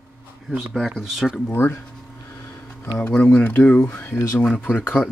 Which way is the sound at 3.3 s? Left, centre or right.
Left.